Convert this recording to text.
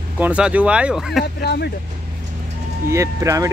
कौन सा अजूबा है ये? पिरामिड। ये पिरामिड।